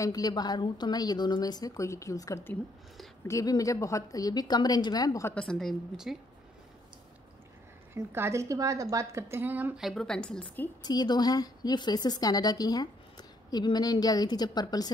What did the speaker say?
Time के लिए बाहर हूँ तो मैं ये दोनों में से कोई एक यूज़ करती हूँ। ये भी मुझे बहुत, ये भी कम रेंज में है, बहुत पसंद है मुझे। एंड काजल के बाद अब बात करते हैं हम आईब्रो पेंसिल्स की। ये दो हैं, ये फेसेस कनाडा की हैं। ये भी मैंने इंडिया गई थी जब पर्पल से।